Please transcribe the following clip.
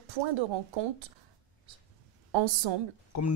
Point de rencontre ensemble. Comme.